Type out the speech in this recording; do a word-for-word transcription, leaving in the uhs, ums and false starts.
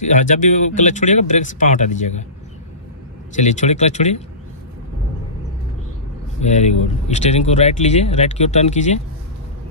हाँ, जब भी क्लच छोड़िएगा ब्रेक से पाँव हटा दीजिएगा। चलिए छोड़िए, क्लच छोड़िए, very good. Steering को राइट लीजिए, राइट की ओर टर्न कीजिए।